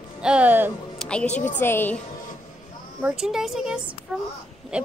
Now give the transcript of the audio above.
I guess you could say, merchandise, I guess, from.